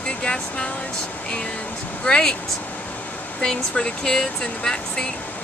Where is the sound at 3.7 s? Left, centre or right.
Centre.